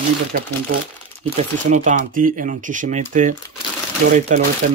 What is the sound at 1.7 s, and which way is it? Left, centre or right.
Speech, right.